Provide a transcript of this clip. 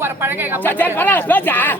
பழக்கம் எங்க அப்பா. சரி, சரி, பரவாயில்ல, பேச.